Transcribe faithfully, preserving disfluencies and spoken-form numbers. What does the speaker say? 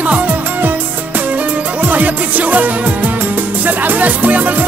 والله يا بيتشو جاب عباس خويا من.